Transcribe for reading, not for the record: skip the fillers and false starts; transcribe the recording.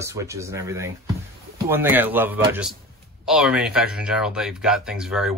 Switches and everything. One thing I love about just all our manufacturers in general, they've got things very